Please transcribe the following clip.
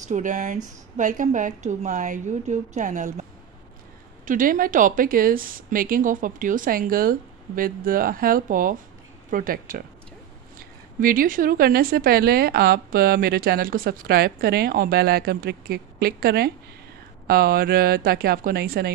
Students, welcome back to my YouTube channel. Today my topic is making of obtuse angle with the help of protractor. Video शुरू करने से पहले आप मेरे channel को subscribe करें और बेल आइकन पर क्लिक करें और ताकि आपको नई से नई।